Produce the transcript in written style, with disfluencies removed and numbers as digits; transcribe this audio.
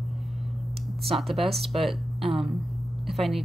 It's not the best, but if I need